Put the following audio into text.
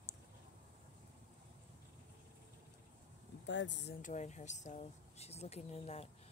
Buds is enjoying herself. She's looking in that